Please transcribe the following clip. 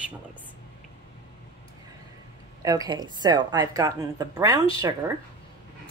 Marshmallows. Okay, so I've gotten the brown sugar.